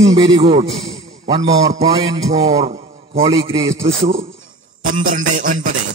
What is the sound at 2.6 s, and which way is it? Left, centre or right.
A man's voice, right.